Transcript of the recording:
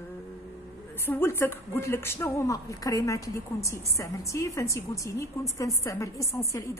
سولتك قلت لك شنو هما الكريمات اللي كنتي استعملتي، فانت قلتي لي كنت كنستعمل Essentiel.